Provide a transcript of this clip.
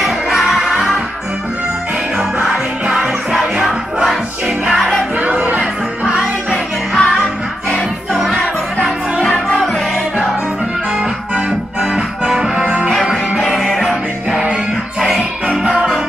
Ain't nobody gotta tell you what you gotta do. Let the party make it hot. Dance, don't ever stop, so let the rhythm. Every minute, every day, take the